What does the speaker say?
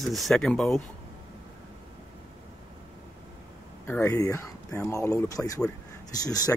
This is the second bowl. Right here. Damn, I'm all over the place with it. This is the second.